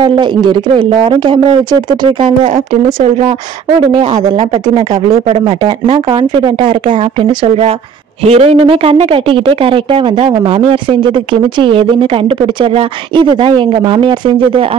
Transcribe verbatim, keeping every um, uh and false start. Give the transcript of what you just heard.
இல்லை, இங்க இருக்கிற எல்லாரும் கேமரா வச்சு எடுத்துட்டு இருக்காங்க அப்படின்னு சொல்றான். உடனே அதெல்லாம் பத்தி நான் கவலையப்பட மாட்டேன், நான் கான்ஃபிடென்ட்டா இருக்கேன் அப்படின்னு சொல்றா. ஹீரோயினுமே கண்ணை கட்டிக்கிட்டே கரெக்டா வந்து அவங்க மாமியார் செஞ்சது கிமிச்சி எதுன்னு கண்டுபிடிச்சிடுறா. இதுதான் எங்க மாமியார் செஞ்சது.